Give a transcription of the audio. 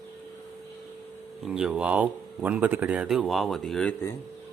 இங்கே வாவ் 9 கிடையாது, வாவ் அது எழுத்து.